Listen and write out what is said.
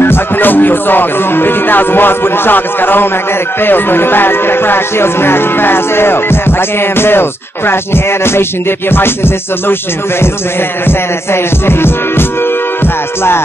Like Pinocchio sagas, 50,000 watts with the chalkers, got all magnetic fails, when the fast, get crash shells and action fast hell. Like anvils, crashing the animation, dip your mics in this solution for instant sanitation. Fast.